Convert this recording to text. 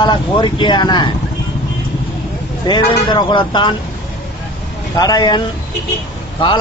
கோரிக்கையான Devendra குலத்தான் கடையன்.